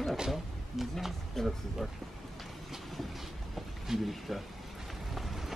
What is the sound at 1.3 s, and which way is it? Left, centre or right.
Speech, centre.